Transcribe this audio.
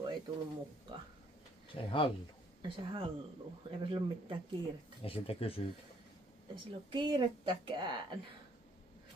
Ei tullut mukaan. Se ei hallu. Se halluu. Eipä sillä ole mitään kiirettä. Ei siltä kysytä. Ei sillä ole kiirettäkään.